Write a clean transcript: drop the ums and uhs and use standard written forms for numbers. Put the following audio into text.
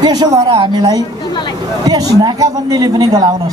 त्यसो भएर हामीलाई त्यस नाकाबन्दीले पनि गलाउन।